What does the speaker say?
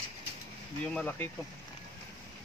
Hindi yung malaki ito.